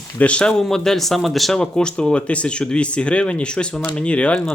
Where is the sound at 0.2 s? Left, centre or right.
Left; by 1.5 s centre.